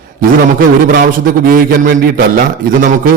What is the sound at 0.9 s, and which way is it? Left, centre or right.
A man's voice, right.